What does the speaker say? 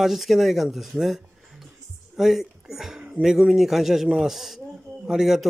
味付けないかんですね。はい。恵みに感謝します。ありがとう。